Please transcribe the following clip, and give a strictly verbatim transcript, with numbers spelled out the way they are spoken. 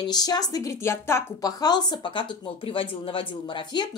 Несчастный, говорит, я так упахался, пока тут, мол, приводил, наводил марафет.